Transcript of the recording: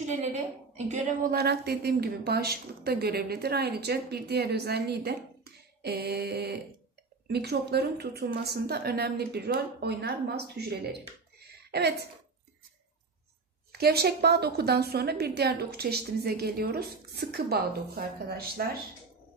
Hücreleri görev olarak dediğim gibi bağışıklıkta görevlidir. Ayrıca bir diğer özelliği de mikropların tutulmasında önemli bir rol oynar mast hücreleri. Evet. Gevşek bağ dokudan sonra bir diğer doku çeşitimize geliyoruz. Sıkı bağ doku arkadaşlar.